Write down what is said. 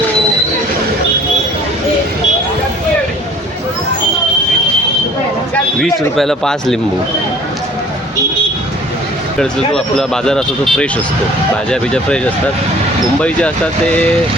20 रुपयाला 5 लिंबू. इकडचा जो आपला बाजार असतो तो फ्रेश असतो, भाज्या बिज्या फ्रेश असतात. मुंबईचे असतात ते.